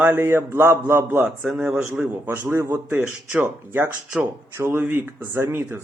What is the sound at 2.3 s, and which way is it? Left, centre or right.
Speech, right.